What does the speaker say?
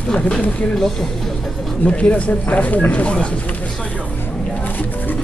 La gente no quiere el otro, no quiere hacer caso de muchas cosas.